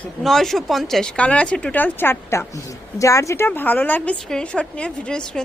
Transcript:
950। Colour আছে total 4টা। যার যেটা ভালো লাগবে স্ক্রিনশট নিয়ে ভিডিও স্ক্রিন।